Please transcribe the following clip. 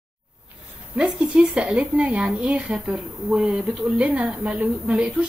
ناس كتير سألتنا يعني إيه خابر، وبتقول لنا ما لقيتوش.